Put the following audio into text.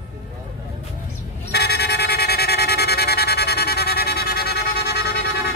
(no speech)